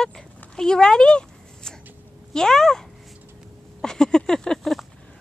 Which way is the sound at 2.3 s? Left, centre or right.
Centre.